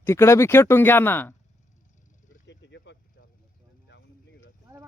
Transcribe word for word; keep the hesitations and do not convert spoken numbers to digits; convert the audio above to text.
तिकडे बी खेटून घ्या ना.